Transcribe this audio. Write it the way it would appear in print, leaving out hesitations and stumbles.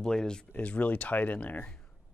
Blade is really tight in there.